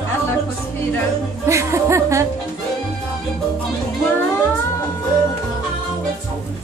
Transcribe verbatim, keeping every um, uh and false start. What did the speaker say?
Alla på fyra. Wow!